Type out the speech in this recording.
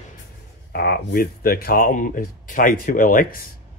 With the Carlton K2LX.